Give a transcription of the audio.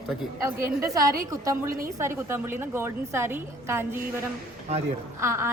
Okay, എന്റെ സാരി കുത്താമ്പുള്ളി, ഈ sari Kuthampully, golden sari Kanchipuram.